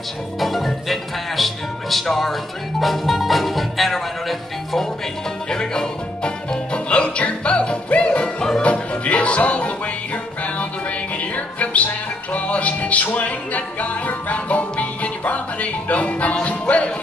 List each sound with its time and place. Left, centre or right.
0.4 s music: centre
5.5 s music: centre
8.4 s music: centre
8.6 s music: left
11.1 s music: left